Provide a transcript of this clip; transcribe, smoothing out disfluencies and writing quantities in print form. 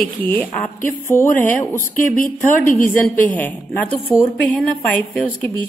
देखिए आपके 4 है उसके भी थर्ड डिवीजन पे है, ना तो 4 पे है ना 5 पे, उसके बीच।